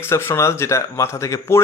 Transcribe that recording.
Exceptional, যেটা মাথা থেকে পড়ে।